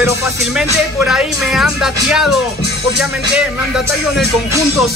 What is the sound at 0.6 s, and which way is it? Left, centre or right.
Speech, centre.